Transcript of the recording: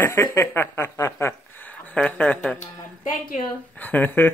Thank you.